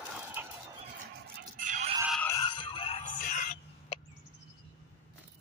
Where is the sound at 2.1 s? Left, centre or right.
Centre.